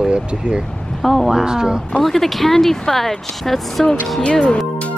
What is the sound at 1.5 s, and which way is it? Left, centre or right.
Speech, right.